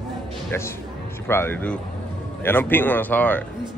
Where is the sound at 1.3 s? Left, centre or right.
Centre.